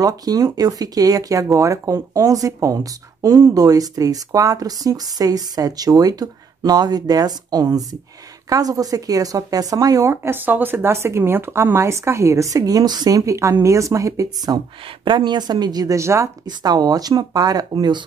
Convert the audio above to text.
Bloquinho, eu fiquei aqui agora com 11 pontos. 1, 2, 3, 4, 5, 6, 7, 8, 9, 10, 11. Caso você queira sua peça maior, é só você dar seguimento a mais carreiras, seguindo sempre a mesma repetição. Para mim, essa medida já está ótima para o meu.